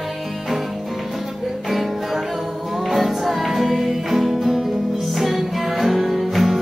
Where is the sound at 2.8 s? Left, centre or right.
Centre.